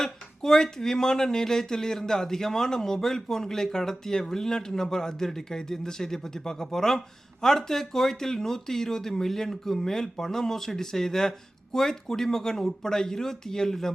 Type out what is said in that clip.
Kuwait விமான நிலையத்தில் இருந்து அதிகமான மொபைல் போன்களை கடத்திய வெளிநாட்டு நபர் அதிரடி கைது. இந்த செய்தியை பற்றி பார்க்க போகிறோம். அடுத்து குவைத்தில் 120 மில்லியனுக்கு மேல் பண மோசடி செய்த குவைத் குடிமகன் உட்பட 27.